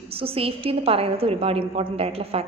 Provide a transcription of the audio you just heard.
So safety എന്ന് പറയുന്നത് ഒരുപാട് ഇമ്പോർട്ടന്റ് ആയിട്ടുള്ള.